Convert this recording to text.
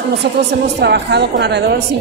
Nosotros hemos trabajado con alrededor de